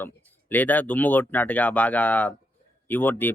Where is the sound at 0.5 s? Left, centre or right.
Centre.